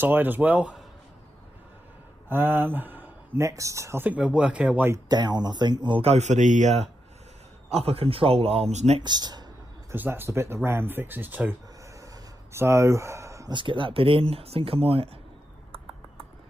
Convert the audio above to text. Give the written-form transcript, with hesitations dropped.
Side as well. Next, I think we'll work our way down. I think we'll go for the upper control arms next, because that's the bit the ram fixes to. So let's get that bit in. I think I might.